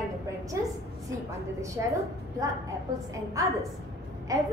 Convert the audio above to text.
The branches, sleep under the shadow, pluck apples and others. Every